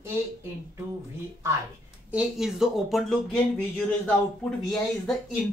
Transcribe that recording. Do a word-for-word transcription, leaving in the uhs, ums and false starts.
A into V I. A is the open loop gain, V zero is the output, V I is the input.